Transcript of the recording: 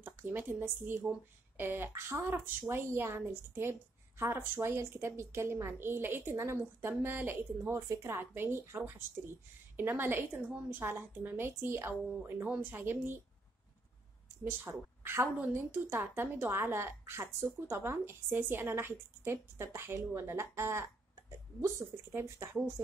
تقييمات الناس ليهم، هعرف شوية عن الكتاب، هعرف شوية الكتاب بيتكلم عن إيه. لقيت ان أنا مهتمة، لقيت ان هو الفكرة عجباني، هروح اشتريه. إنما لقيت ان هو مش على اهتماماتي أو ان هو مش عاجبني، مش هروح. حاولوا ان انتوا تعتمدوا على حدسكم، طبعا إحساسي أنا ناحية الكتاب، الكتاب ده حلو ولا لا. بصوا في الكتاب، افتحوه.